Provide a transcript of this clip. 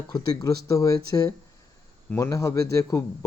ক্ষতিগ্রস্ত হয়েছে। মনে হবে যে খুব।